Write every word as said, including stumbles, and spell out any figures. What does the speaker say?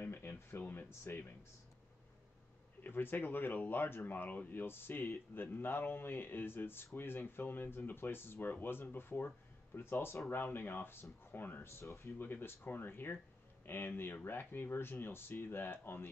And filament savings. If we take a look at a larger model, you'll see that not only is it squeezing filament into places where it wasn't before, but it's also rounding off some corners. So if you look at this corner here and the Arachne version, you'll see that on the